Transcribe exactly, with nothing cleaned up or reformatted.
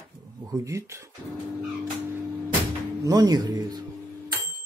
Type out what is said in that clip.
Гудит, но не греет.